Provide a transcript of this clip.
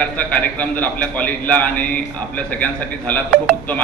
कार्यक्रम जर आपल्या कॉलेजला आणि आपल्या सगळ्यांसाठी झाला तर खूप उत्तम.